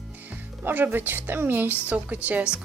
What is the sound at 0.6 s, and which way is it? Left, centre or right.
A woman's voice, right.